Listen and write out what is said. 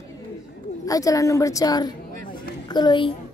आज चला नंबर 4 कलोई।